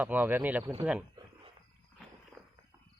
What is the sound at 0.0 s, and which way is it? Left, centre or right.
Speech, centre.